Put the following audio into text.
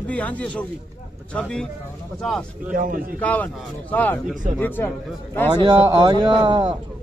हाँ जी अशोक जी, 26, 50, 51, 51, 60, 61, आ गया, आ गया।